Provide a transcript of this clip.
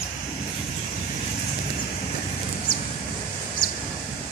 (no speech)